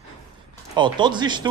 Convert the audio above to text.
Ó, todos